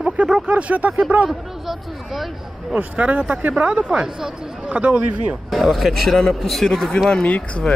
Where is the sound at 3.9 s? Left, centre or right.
Centre.